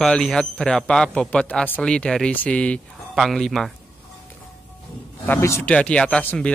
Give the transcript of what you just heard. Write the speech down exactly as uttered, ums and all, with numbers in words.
Lihat berapa bobot asli dari si Panglima. Tapi sudah di atas sembilan.